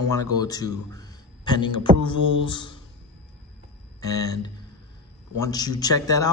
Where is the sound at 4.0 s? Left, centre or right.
Centre.